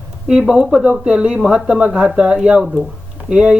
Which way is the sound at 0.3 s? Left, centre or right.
Centre.